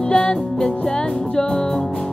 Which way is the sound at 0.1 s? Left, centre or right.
Left.